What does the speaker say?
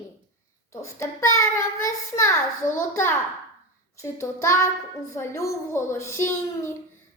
Тож тепера весна золота, чи то так у жалю в голосінні.